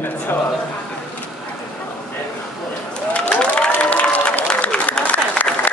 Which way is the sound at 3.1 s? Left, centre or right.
Left.